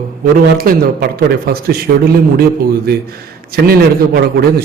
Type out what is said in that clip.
ஒரு வாரத்தில் இந்த படத்தோடைய ஃபஸ்ட்டு ஷெடியூலே முடிய போகுது. சென்னையில் எடுக்கப்படக்கூடிய இந்த